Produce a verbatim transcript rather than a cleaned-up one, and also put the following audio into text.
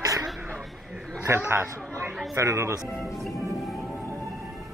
Tell Pat. Found another.